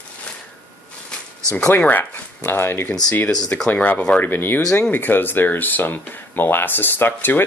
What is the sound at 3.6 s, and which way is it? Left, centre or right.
Speech, left.